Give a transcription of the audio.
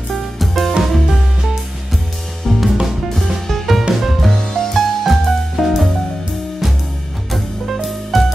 (no speech)